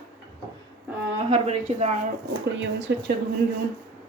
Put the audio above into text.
हरभऱ्याची डाळ उकळी येऊन स्वच्छ धुवून घेऊन.